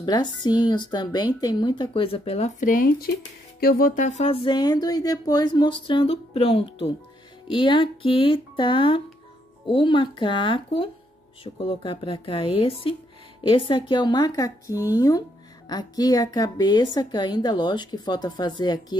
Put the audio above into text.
Bracinhos também, tem muita coisa pela frente que eu vou tá fazendo e depois mostrando pronto. E aqui tá o macaco, deixa eu colocar pra cá esse. Esse aqui é o macaquinho, aqui é a cabeça, que ainda, lógico que falta fazer aqui.